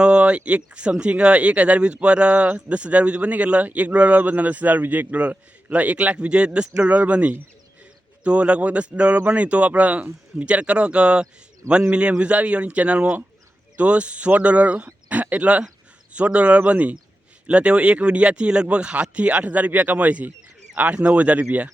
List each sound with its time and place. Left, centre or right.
0.0 s speech: right